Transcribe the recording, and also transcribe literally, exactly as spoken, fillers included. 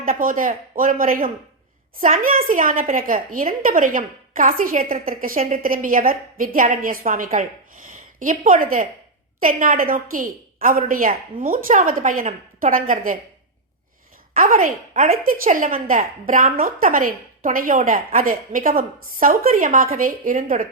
போது ஒரு முறையும், சன்னியாசியான பிறகு இரண்டு முறையும் காசி கஷேத்திரத்திற்கு சென்று திரும்பியவர் வித்யாரண்ய சுவாமிகள். இப்பொழுது தென்னாடு நோக்கி அவருடைய மூன்றாவது பயணம் தொடங்கிறது. அவரை அழைத்துச் செல்ல வந்த பிராமணோத்தமரின் துணையோட அது மிகவும் சௌகரியமாகவே இருந்தொடுத்து.